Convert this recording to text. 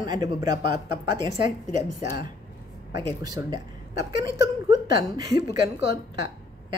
Ada beberapa tempat yang saya tidak bisa pakai kursi roda. Tapi kan itu hutan, bukan kota. Ya.